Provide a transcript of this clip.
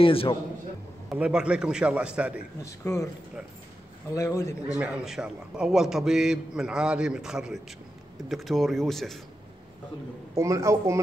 يميزهم. الله يبارك لكم ان شاء الله أستاذي. مشكور، الله يعودك جميعا ان شاء الله. أول طبيب من عالي متخرج الدكتور يوسف، ومن.